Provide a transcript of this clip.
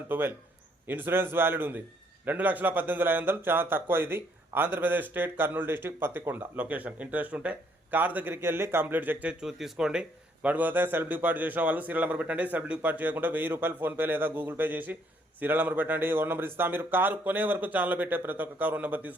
12, insurance valid ఉంది. 2,18,500, చాలా తక్కువ ఇది. Andhra Pradesh state, Kurnool district, Pattikonda location. Interest ఉంటే కార్ దగ్గరికి వెళ్ళి కంప్లీట్ చెక్ చేసి చూసి తీసుకోండి. వాడు పోతే సెల్ఫ్ డిపాజిట్ చేసిన వాళ్ళు సీరియల్ నెంబర్ పెట్టండి. సెల్ఫ్ డిపాజిట్ చేయకుండా 1000 రూపాయలు ఫోన్పే లేదా గూగుల్ పే చేసి సీరియల్ నెంబర్ పెట్టండి. ఓన్ నెంబర్ ఇస్తా. మీరు కారు కొనే వరకు ఛానల్ పెట్టే ప్రతి ఒక్క కారు నెంబర్.